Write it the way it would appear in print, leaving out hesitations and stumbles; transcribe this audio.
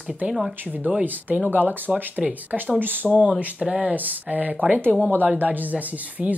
Que tem no Active 2, tem no Galaxy Watch 3. Questão de sono, estresse, 41 modalidades de exercício físico.